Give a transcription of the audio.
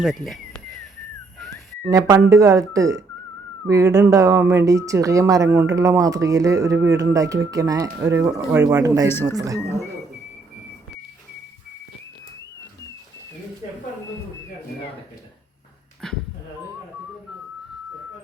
വരില്ല. പിന്നെ പണ്ട് കാലത്ത് വീടുണ്ടാവാൻ വേണ്ടി ചെറിയ മരം കൊണ്ടുള്ള മാതൃകയിൽ ഒരു വീടുണ്ടാക്കി വെക്കണ ഒരു വഴിപാടുണ്ടായിരുന്നു അത്രേ.